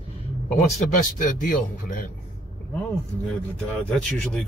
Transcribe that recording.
But what's the best deal for that? Well, that's usually.